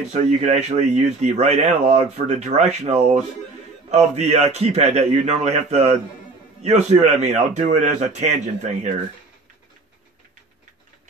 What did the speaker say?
So you could actually use the right analog for the directionals of the keypad that you normally have to... You'll see what I mean. I'll do it as a tangent thing here.